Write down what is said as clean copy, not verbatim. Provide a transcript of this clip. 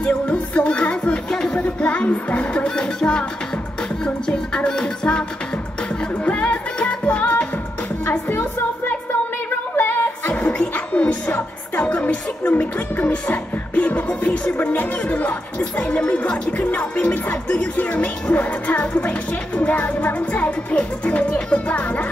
Still look so high, forget about the price. แต่ไม่เคยชอบคนจริง I don't need to talk. Everywhere's the catwalk. I still so flex, don't need Rolex. I ผู้ขี้แอคไม่ชอบ สไตล์ก็ไม่ชิคนุ่มไม่คลิกก็ไม่ใช่พี่บอกว่าพี่ชื่อรันแนอยู่ตลอดแต่ใส่แล้วไม่รอด You cannot be my type. Do you hear me? หัวจะเท้าคือเบรกเช็ค now อย่ามาเป็นใจคือเพจจะจึงเงียบเปล่าๆนะ。